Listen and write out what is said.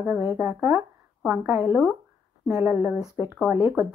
వేగాక వంకాయలు నీళ్ళల్లో వేసి పెట్టుకోవాలి. కొద్ది.